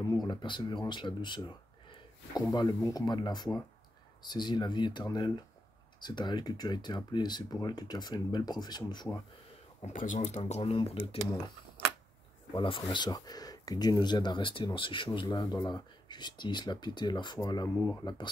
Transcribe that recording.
L'amour, la persévérance, la douceur. Combat le bon combat de la foi, saisis la vie éternelle. C'est à elle que tu as été appelé et c'est pour elle que tu as fait une belle profession de foi en présence d'un grand nombre de témoins. Voilà, frères et sœurs, que Dieu nous aide à rester dans ces choses-là, dans la justice, la piété, la foi, l'amour, la persévérance.